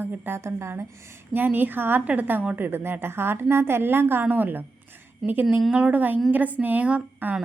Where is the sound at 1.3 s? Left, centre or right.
Right.